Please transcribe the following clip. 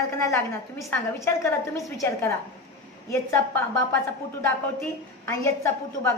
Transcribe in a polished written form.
का नाही लागणार? तुम्ही सांगा, विचार करा, तुम्हीच विचार करा. याचा बापाचा फोटो दाखवती आणि याचा फोटो बघा.